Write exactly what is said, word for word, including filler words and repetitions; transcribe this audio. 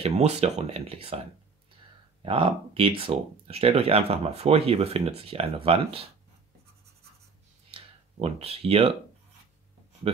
Muss doch unendlich sein. Ja, geht so. Stellt euch einfach mal vor, hier befindet sich eine Wand und hier